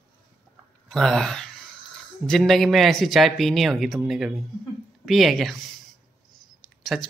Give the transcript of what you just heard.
जिंदगी में ऐसी चाय पीनी होगी तुमने कभी पी है क्या? सच?